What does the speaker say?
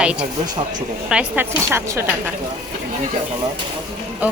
থাকবে 700 টাকা। প্রাইস থাকছে 700 টাকা। দুইটা কালার।